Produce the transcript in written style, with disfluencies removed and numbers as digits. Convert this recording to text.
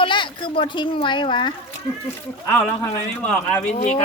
และคือบ่ทิ้งไว้วะ เอ้าแล้วทำไมไม่บอกอ่ะวิธี